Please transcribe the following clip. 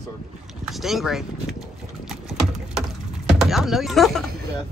Stingray. You all know you.